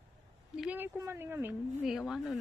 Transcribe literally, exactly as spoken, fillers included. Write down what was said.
Di nga kumaning amin. Niyawanon.